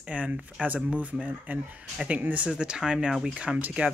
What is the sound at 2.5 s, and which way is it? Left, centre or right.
Speech, centre.